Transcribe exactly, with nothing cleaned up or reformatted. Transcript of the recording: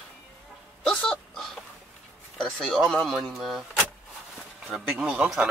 What's up? Gotta save all my money, man. For the big move I'm trying to.